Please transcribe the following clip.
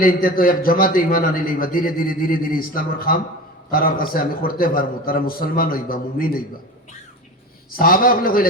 তো এক জমাতে ইমান আনিলেই বা ধীরে ধীরে ধীরে ধীরে ইসলামের খাম তারার কাছে আমি করতে পারবো, তারা মুসলমান হইবা, মুমিন হইবা। সাহাবা হলে কইলে।